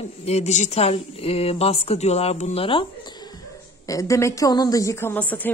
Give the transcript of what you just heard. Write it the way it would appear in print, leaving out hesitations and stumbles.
Dijital baskı diyorlar bunlara. Demek ki onun da yıkaması,